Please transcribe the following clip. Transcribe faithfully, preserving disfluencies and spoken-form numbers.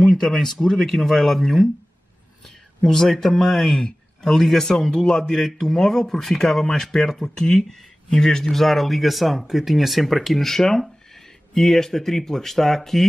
Muito bem segura, daqui não vai a lado nenhum. Usei também a ligação do lado direito do móvel, porque ficava mais perto aqui, em vez de usar a ligação que eu tinha sempre aqui no chão. E esta tripla que está aqui.